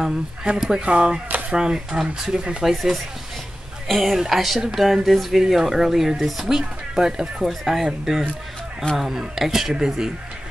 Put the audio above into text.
Have a quick haul from two different places, and I should have done this video earlier this week, but of course I have been extra busy.